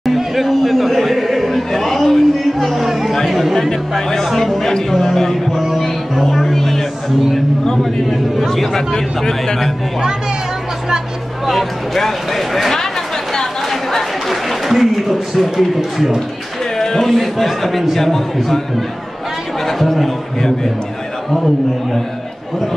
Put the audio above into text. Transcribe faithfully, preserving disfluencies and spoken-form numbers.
Nyt, nyt on tänne päin. Rovaniemen ystävät, nyt, nyt tänne kuvaan. Onko sulla kippoa? Mä annan sulle täältä, ole hyvä. Kiitoksia, kiitoksia. No niin, tästä se lähti sitten tämä rupeama alulleen ja otetaan.